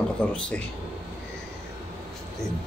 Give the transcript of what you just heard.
14.